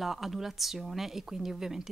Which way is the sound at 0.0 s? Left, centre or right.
Centre.